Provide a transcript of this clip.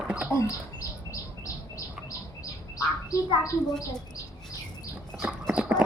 পাখি টাখি বসে।